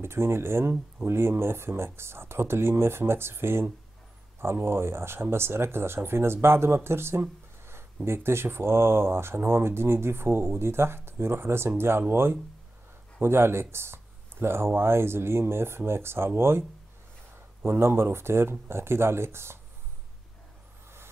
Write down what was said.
Between ال N وال EMF max. هتحط ال EMF max فين؟ على ال Y. عشان بس أركز، عشان في ناس بعد ما بترسم بيكتشفوا عشان هو مديني دي فوق ودي تحت، بيروح راسم دي على ال Y ودي على ال X. لا، هو عايز ال EMF max على ال Y وال number of turn أكيد على ال X.